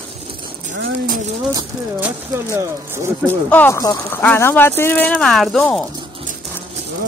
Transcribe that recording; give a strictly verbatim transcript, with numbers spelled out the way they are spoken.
همینه درسته ماشاءالله. آخ آخ الان باید بری بین مردم.